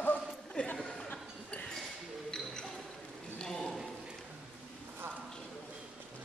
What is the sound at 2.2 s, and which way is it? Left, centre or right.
Music, centre.